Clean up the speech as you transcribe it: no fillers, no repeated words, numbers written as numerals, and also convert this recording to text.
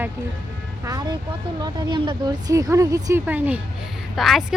আরে কত লটারি আমরা ধরছি, কোনো কিছুই পাই নাই। তো আজকে।